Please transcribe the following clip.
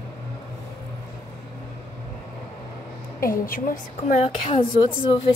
É, gente, uma ficou maior que as outras. Vou ver.